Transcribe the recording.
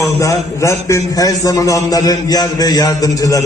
Yolda Rabbim her zaman onların yar ve yardımcıları.